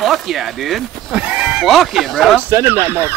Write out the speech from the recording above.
Fuck yeah, dude. Fuck it, bro. Sending that motherfucker.